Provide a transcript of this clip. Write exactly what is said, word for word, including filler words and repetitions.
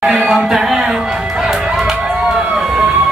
One thing.